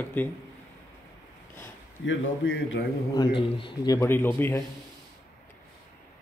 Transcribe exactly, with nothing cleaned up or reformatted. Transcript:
सकते हैं। ये लॉबी ड्राइंग हो हाँ जी, ये बड़ी लॉबी है।